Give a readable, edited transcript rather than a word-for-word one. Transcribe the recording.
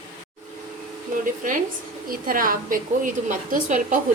ನೋಡಿ ಫ್ರೆಂಡ್ಸ್, ಈ ಥರ ಆಗಬೇಕು ಇದು. ಮತ್ತು ಸ್ವಲ್ಪ.